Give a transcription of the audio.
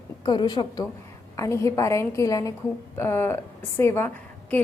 करू शकतो आणि हे पारायण केल्याने खूप सेवा.